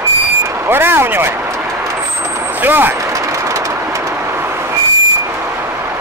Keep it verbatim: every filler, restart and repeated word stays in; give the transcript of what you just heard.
Выравнивай. Все.